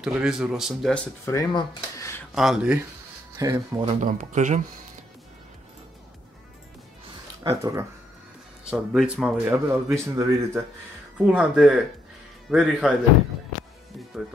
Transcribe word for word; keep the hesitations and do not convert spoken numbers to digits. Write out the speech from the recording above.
Televizoru osamdeset frame, ali e, moram da vam pokažem. Eto ga. Sad blic malo jebe, ali mislim da vidite. Full H D, very high, very high. I to je to.